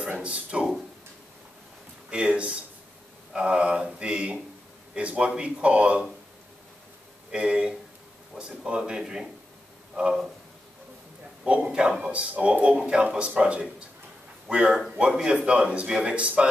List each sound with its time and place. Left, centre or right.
0.2 s speech: centre
2.0 s speech: centre
7.3 s speech: centre
11.4 s speech: centre